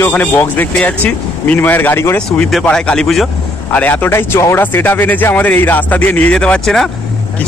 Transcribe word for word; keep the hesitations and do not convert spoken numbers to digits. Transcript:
ওখানে বক্স দেখতে যাচ্ছি মৃন্ময়ের গাড়ি করে, সুবিদ্যে পাড়ায় কালী পুজো। আর এতটাই চওড়া সেট আপ এনেছে আমাদের, এই রাস্তা দিয়ে নিয়ে যেতে পারছে না।